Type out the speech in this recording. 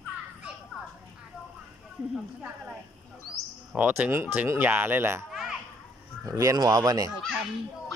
อ๋อถึงหย่าเลยเหรอ เวียนหัวป่ะเนี่ย ทำ